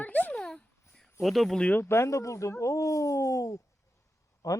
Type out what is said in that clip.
Gördün mü? O da buluyor. Ben de buldum. Oo.